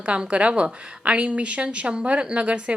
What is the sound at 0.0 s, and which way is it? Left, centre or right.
A woman's voice, right.